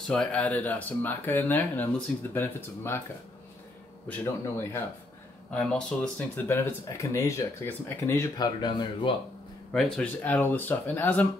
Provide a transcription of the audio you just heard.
So I added some maca in there, and I'm listening to the benefits of maca, which I don't normally have. I'm also listening to the benefits of echinacea, because I got some echinacea powder down there as well, right? So I just add all this stuff. And as I'm